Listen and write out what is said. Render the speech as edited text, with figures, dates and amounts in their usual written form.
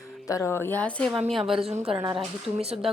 तर या सेवा मी आवर्जून करणार आहे. तुम्हीसुद्धा.